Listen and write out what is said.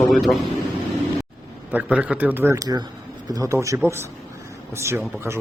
Видро. Так, перекотив дверки в підготовчий бокс. Ось ще вам покажу.